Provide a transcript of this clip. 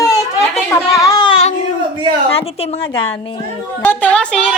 Ito pala ang nandito yung mga gamit. Tuwa si.